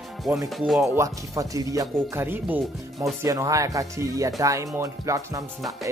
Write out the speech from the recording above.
Wamekuwa wakifuatilia kwa ukaribu mahusiano haya kati ya Diamond Platnumz na